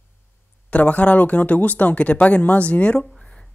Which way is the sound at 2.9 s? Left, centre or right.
Centre.